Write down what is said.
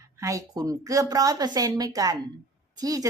ให้คุณเกือบ100%เหมือนกัน ที่จะ